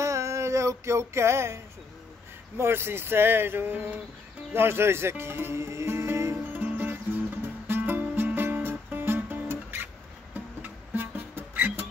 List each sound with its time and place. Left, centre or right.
0.0 s music: right
2.5 s speech: right
6.5 s music: right